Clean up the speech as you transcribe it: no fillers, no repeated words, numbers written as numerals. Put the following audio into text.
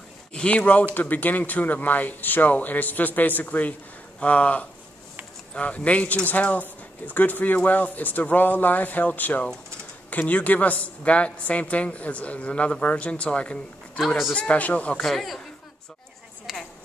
He wrote the beginning tune of my show, and it's just basically nature's health. It's good for your wealth. It's the Raw Life Health Show. Can you give us that same thing as another version so I can do it as a special? Okay. Sure, that'll be fun. Okay.